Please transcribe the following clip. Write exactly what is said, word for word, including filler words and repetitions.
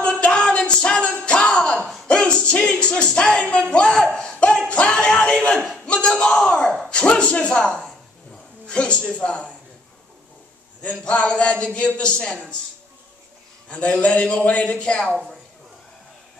The darling Son of God, whose cheeks are stained with blood, but cried out even the more, crucify, crucify. And then Pilate had to give the sentence, and they led him away to Calvary.